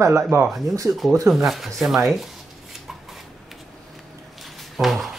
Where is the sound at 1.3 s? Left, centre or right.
Centre.